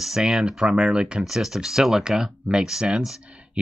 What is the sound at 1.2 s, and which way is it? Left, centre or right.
Speech, centre.